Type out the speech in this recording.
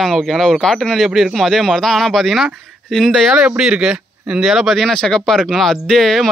ஓகேங்களா? ஒரு காட்டு நெல்லி எப்படி இருக்கும் அதே மாதிரி தான். ஆனால் பார்த்தீங்கன்னா இந்த இலை எப்படி இருக்குது, இந்த இலை பார்த்தீங்கன்னா சிகப்பாக இருக்குங்களா, அதே.